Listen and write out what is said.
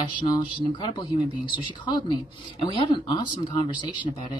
She's an incredible human being. So she called me and we had an awesome conversation about it.